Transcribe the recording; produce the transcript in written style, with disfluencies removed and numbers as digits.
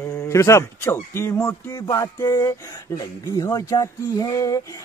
शबीर साहब। छोटी मोटी बातें लंबी हो जाती है।